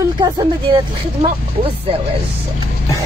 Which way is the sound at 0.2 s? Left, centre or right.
Centre.